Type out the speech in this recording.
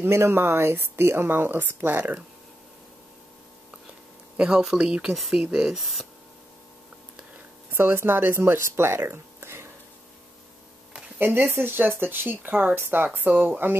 Minimize the amount of splatter. And hopefully you can see this. So it's not as much splatter. And this is just a cheap cardstock, so I mean,